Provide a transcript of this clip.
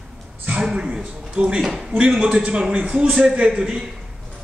삶을 위해서 또 우리는 못했지만 우리 후세대들이.